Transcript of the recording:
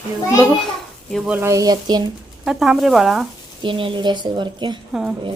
बघू. हे बोला, या तीन. काय, थांब रे बाळा. तीन LED असतात बारक्या. हां.